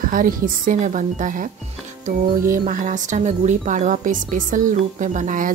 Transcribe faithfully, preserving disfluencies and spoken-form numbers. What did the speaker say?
हर हिस्से में बनता है। तो ये महाराष्ट्र में गुड़ी पाड़वा पे स्पेशल रूप में बनाया।